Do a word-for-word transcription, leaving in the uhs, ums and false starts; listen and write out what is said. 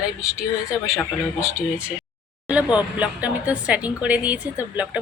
বৃষ্টি হয়েছে, আবার সকালেও বৃষ্টি হয়েছে। তাহলে ব্লগটা আমি তো স্টার্টিং করে দিয়েছি, তো ব্লগটা।